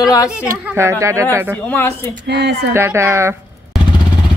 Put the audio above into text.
চলো আসছি। হ্যাঁ, টাটা টাটা। ওমা আসছি। হ্যাঁ টাটা।